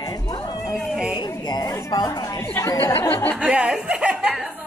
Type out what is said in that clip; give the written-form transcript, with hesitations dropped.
Okay, yes. Follow her on Instagram. Yes.